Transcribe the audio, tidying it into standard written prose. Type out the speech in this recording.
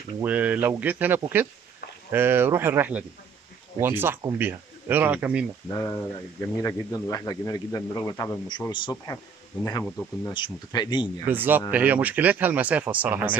ولو جيت هنا بوكيت روح الرحلة دي وانصحكم بيها. إيه رأيك يا مينا؟ لا لا، جميلة جدا ورحله جميلة جدا برغم تعب المشوار الصبح، وان إحنا ما كناش متفائلين يعني. بالظبط، هي مشكلتها المسافة الصراحة يعني.